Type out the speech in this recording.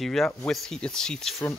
Interior with heated seats front